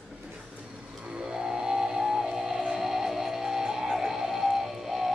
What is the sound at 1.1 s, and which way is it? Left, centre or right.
Music, centre.